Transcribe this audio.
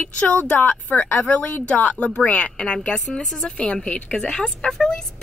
Rachel.foreverly.LaBrant, and I'm guessing this is a fan page because it has Everly's